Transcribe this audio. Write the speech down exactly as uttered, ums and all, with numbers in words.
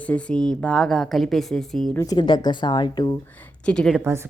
వేసేసి బాగా కలిపేసేసి రుచికి తగ్గ సాల్టు, చిటికెడు పసుపు.